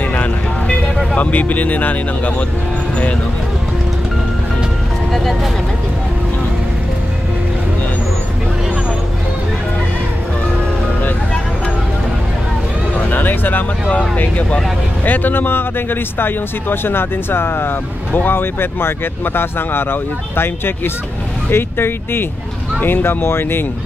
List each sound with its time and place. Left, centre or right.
0.1 s vehicle: left
1.1 s speech: left
5.1 s speech: centre
12.9 s a sound: left
13.8 s speech: left
15.0 s speech: left